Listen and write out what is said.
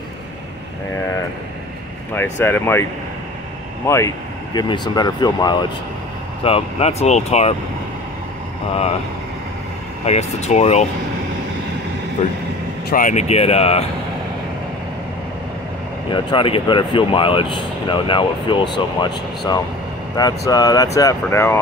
And like I said, it might give me some better fuel mileage. So that's a little tarp, I guess, tutorial for trying to get, you know, trying to get better fuel mileage, you know, now with fuel so much. So that's that for now.